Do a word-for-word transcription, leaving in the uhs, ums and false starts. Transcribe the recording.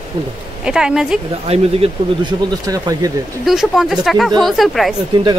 কোনটা? এটা I magic. এটা আই ম্যাজিকের পড়বে দুশো পঞ্চাশ টাকা পাইকারি রেট। দুশো পঞ্চাশ টাকা হোলসেল প্রাইস। তিনটা।